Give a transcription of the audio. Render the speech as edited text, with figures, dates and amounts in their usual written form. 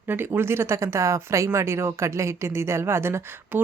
ನೋಡಿ, ಉಳಿದಿರತಕ್ಕಂಥ ಫ್ರೈ ಮಾಡಿರೋ ಕಡಲೆ ಹಿಟ್ಟಿಂದ ಇದೆ ಅಲ್ವಾ, ಅದನ್ನು.